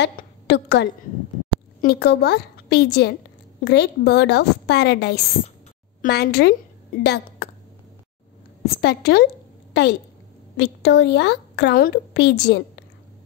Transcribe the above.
Toucan. Nicobar pigeon, great bird of paradise. Mandarin duck. Spatuletail, Victoria crowned pigeon.